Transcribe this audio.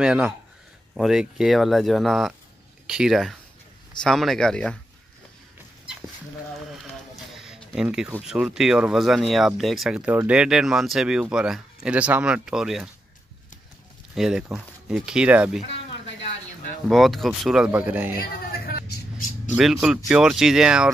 है ना, और एक ये वाला जो है ना खीरा है सामने का यार। इनकी खूबसूरती और वज़न ये आप देख सकते हो, 1.5-1.5 मन से भी ऊपर है। इधर सामने टोर यार, ये देखो ये खीरा है अभी, बहुत खूबसूरत बकरे हैं ये, बिल्कुल प्योर चीज़ें हैं। और।